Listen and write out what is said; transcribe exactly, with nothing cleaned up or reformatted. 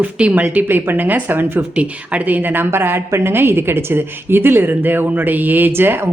Fifty multiply பண்ணுங்கள், seven fifty. அடுத்து இந்த நம்பரை ஆட் பண்ணுங்கள், இது கிடைச்சிது. இதிலிருந்து உன்னுடைய ஏஜை.